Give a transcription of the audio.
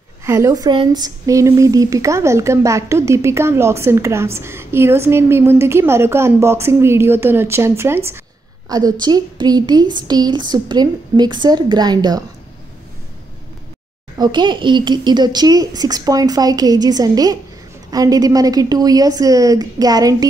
Hello friends, నేను మీ Deepika. Welcome back to Deepika vlogs and crafts. ఈరోజు నేను మీ ముందుకి మరొక అన్బాక్సింగ్ వీడియోతో వచ్చాను friends. అదొచ్చి Preethi steel supreme mixer grinder. Okay, ఇది వచ్చి 6.5 kgs అండి. అండ్ ఇది మనకి 2 years guarantee.